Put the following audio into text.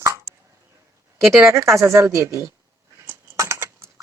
কেটে রাখা কাঁচা ঝাল দিয়ে দিই।